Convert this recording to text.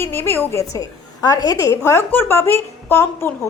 নেমেও গেছে। আর এতে ভয়ঙ্করভাবে কম্পন।